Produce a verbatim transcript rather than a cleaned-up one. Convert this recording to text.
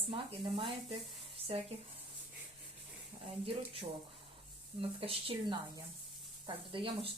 Смак і немає тих всяких дірочок. Вона така щільна є. Так, додаємо.